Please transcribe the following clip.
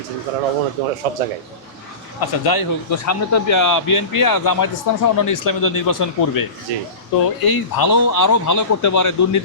শৃঙ্খলার অবনতি সব জায়গায়। আচ্ছা, যাই হোক, তো সামনে তো বিএনপি আর জামায়াত ইসলাম সহ অন্যান্য ইসলামী দল নির্বাচন করবে। জি। তো এই ভালো আরো ভালো করতে পারে, দুর্নীতি।